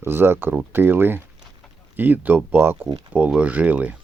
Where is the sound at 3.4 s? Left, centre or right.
Right.